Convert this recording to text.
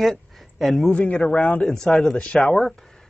It and moving it around inside of the shower.